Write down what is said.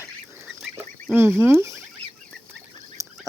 Угу.